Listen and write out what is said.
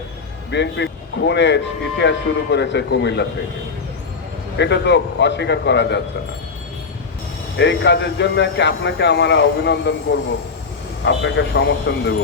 BNP খুনের ইতিহাস শুরু করেছে কুমিল্লা থেকে, এটা তো অস্বীকার করা যাচ্ছে না। এই কাজের জন্য আপনাকে আমরা অভিনন্দন করব, আপনাকে সমর্থন দেব।